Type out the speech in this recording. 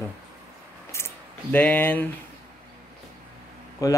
Then,